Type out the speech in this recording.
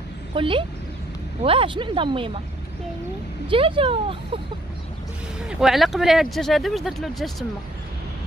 قول لي واه شنو عندها ميمه؟ دجاجه. وعلى قبل هاد الدجاج هذا باش درت له الدجاج تما.